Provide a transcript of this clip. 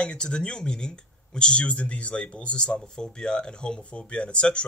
It to the new meaning, which is used in these labels, Islamophobia and homophobia and etc.